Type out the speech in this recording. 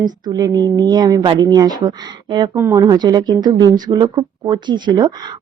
তুলে নিয়ে আমি বাড়ি নিয়ে আসবো, এরকম মনে হচ্ছিলো। কিন্তু বিনসগুলো খুব কচি ছিল।